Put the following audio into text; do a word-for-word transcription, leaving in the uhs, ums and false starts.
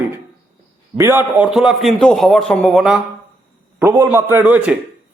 বিরাট অর্থলাভ কিন্তু হওয়ার সম্ভাবনা প্রবল মাত্রায় রয়েছে।